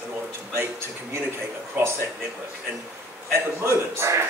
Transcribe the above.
In order to communicate across that network. And at the moment,